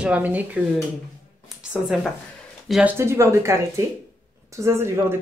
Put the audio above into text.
J'ai ramené que qui sont sympas. J'ai acheté du beurre de karité. Tout ça, c'est du beurre de